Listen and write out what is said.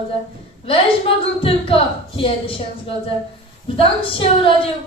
Wejść mogę tylko, kiedy się zgodzę. W dom się urodził.